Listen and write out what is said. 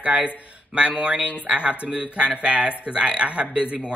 Guys, my mornings, I have to move kind of fast because I have busy mornings.